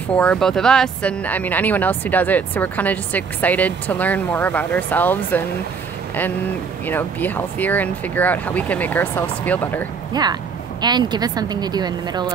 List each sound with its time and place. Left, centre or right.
0.2 s speech: centre
6.9 s speech: centre
10.2 s a woman's voice: centre